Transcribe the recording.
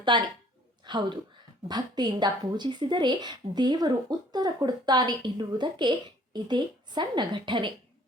ಹೌದು, ಭಕ್ತಿಯಿಂದ ಪೂಜಿಸಿದರೆ ದೇವರು ಉತ್ತರ ಕೊಡುತ್ತಾನೆ ಎನ್ನುವುದಕ್ಕೆ ಇದೇ ಸಣ್ಣ ಘಟನೆ.